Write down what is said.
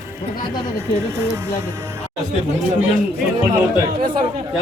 हस्ते भूमिपूजन संपन्न होत आहे.